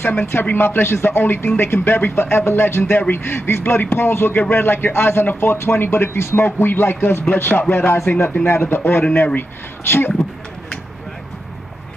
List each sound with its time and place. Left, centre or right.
0.0 s a man's voice: left
3.3 s a man's voice: left
6.4 s a man's voice: left
9.1 s speech: left
9.8 s a man's voice: left